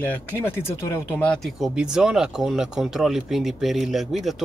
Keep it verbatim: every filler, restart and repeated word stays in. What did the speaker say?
Il climatizzatore automatico bizona con controlli quindi per il guidatore.